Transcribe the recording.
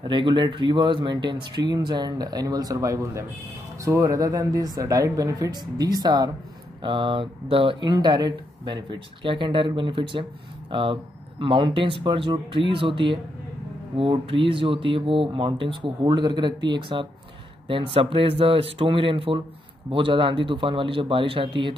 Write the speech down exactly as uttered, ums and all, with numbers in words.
Regulate rivers, maintain streams and animal survive on them. So rather than these direct benefits, these are uh, the indirect benefits. क्या क्या indirect benefits है? Mountains uh, पर जो trees होती है, वो trees जो होती है वो माउंटेन्स को होल्ड करके रखती है एक साथ। Then suppress the stormy rainfall, बहुत ज़्यादा आंधी तूफान वाली जब बारिश आती है।